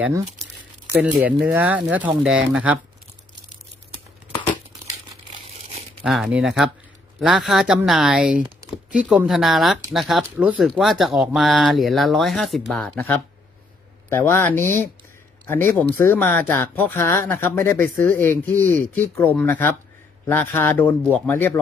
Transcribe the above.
ญ เป็นเหรียญเนื้อทองแดงนะครับ นี่นะครับราคาจำหน่ายที่กรมธนารักษ์นะครับรู้สึกว่าจะออกมาเหรียญละ150 บาทนะครับ แต่ว่าอันนี้ผมซื้อมาจากพ่อค้านะครับไม่ได้ไปซื้อเองที่กรมนะครับราคาโดนบวกมาเรียบร้อย